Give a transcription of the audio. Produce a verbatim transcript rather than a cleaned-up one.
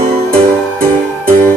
(no speech)